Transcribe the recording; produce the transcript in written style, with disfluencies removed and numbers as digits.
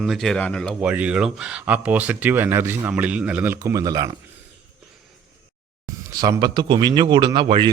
ചേരാനുള്ള വഴികളും ആ പോസിറ്റീവ് എനർജി നമ്മളിൽ നിലനിൽക്കും എന്നുള്ളതാണ്. സമ്പത്ത് കുമിഞ്ഞുകൂടുന്ന വഴി.